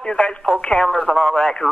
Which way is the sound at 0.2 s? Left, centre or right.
Left.